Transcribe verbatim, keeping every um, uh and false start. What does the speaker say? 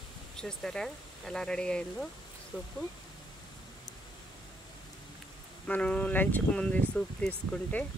చూస్తారా ఎలా రెడీ అయిందో సూపు. మనం లంచ్కి ముందు సూప్ తీసుకుంటే.